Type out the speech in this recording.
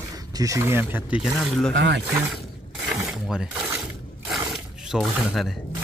Teshigi ham katta ekan, Abdulla aka. Ha, aka. Qarang. Sog'ishini qarang.